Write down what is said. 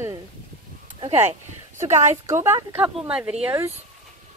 Okay, so guys, go back a couple of my videos.